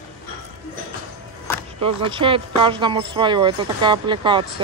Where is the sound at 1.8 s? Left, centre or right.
Centre.